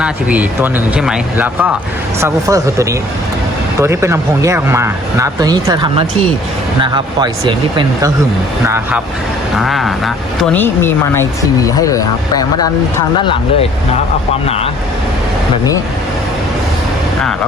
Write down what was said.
น้าทีวีตัวหนึ่งใช่ไหม แล้วก็ซับวูเฟอร์คือตัวนี้ ตัวที่เป็นลำโพงแยกออกมานะครับ ตัวนี้จะทำหน้าที่นะครับ ปล่อยเสียงที่เป็นกระหึ่มนะครับ นะตัวนี้มีมาในทีวีให้เลยครับ แปะมาด้านทางด้านหลังเลยนะครับ เอาความหนา แบบนี้ แล้ว